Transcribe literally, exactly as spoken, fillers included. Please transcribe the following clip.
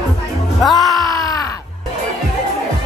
Ah!